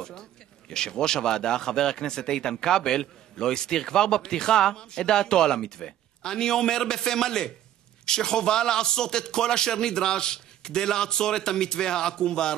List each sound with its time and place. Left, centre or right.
0.0 s speech: left